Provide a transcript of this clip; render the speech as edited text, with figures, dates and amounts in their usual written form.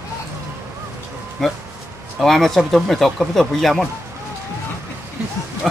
Awa ma sapito me tok kapito pwe ia mon.